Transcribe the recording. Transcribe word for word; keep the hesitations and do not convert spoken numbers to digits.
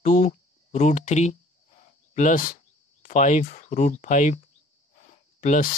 Two root three plus five root five plus.